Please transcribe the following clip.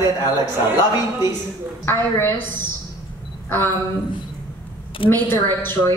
Alexa. Lovi, please. Iris made the right choice.